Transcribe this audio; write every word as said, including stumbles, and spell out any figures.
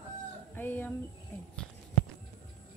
I am eh.